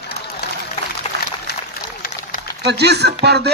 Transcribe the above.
तो जिस प्रदेश।